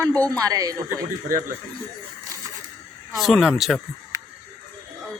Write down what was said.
પણ બહુ માર્યા એ લોકોએ. ખોટી ફરિયાદ લખી છે. શું નામ છે આપનું?